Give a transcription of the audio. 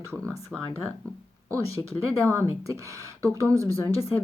Hurması vardı. O şekilde devam ettik. Doktorumuz bize önce